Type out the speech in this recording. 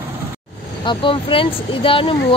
അപ്പം ഫ്രണ്ട്സ്, ഇതാണ്.